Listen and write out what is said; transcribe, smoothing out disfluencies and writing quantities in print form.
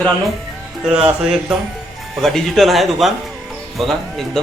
मित्रांनो, तर असं एकदम बघा डिजिटल आहे दुकान, बघा एकदम.